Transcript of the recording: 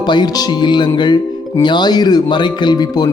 பயிற்சி இல்லங்கள், ஞாயிறு மறைக்கல்வி போன்ற.